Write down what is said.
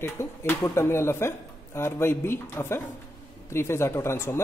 To input terminal of a RYB of a three-phase auto transformer.